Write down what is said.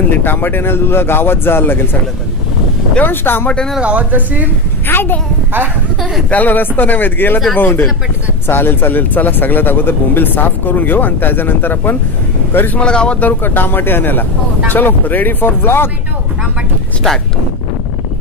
टमाटे आणायला तुला गावात जायला लागेल सगळ्यात आधी. तेव्हा टमाटे आणायला गावात जाशील? त्याला रस्ता नाही माहित, गेला ते बोंबील. चालेल चालेल, चला सगळ्यात अगोदर बोंबील साफ करून घेऊ आणि त्याच्यानंतर आपण करिश्माला गावात धरू का टमाटे आणायला. चलो, ready for vlog start.